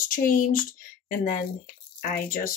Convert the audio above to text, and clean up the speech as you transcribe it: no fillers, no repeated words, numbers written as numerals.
Changed, and then I just